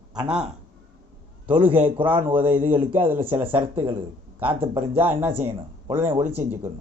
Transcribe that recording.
ஆனால் தொழுகை, குர்ஆன் ஓத இதுகளுக்கு அதில் சில சரத்துகள் இருக்குது. காற்று பறிஞ்சால் என்ன செய்யணும்? உடனே ஒளி செஞ்சுக்கணும்.